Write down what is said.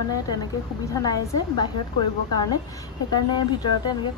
মানে তেনেকৈ সুবিধা নাই যে বাহিৰত কৰিবৰ কাৰণে, সেইকাৰণে ভিতৰতে এনেকৈ।